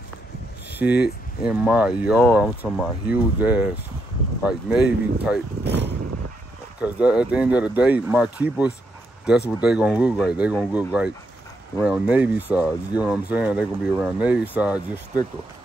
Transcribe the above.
Shit in my yard. I'm talking about huge ass, like Navy type. Because at the end of the day, my keepers, that's what they gonna look like. They gonna look like around Navy size. You get what I'm saying? They gonna be around Navy size, just thicker.